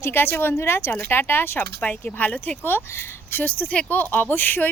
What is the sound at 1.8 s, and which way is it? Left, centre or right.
Speech, left.